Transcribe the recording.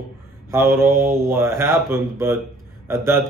how it all happened, but at that